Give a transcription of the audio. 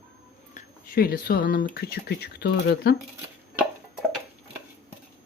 Şöyle soğanımı küçük küçük doğradım.